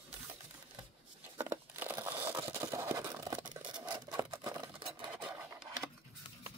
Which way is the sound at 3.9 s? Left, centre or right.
Centre.